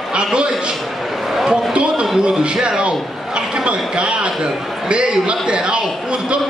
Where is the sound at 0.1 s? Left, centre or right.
Right.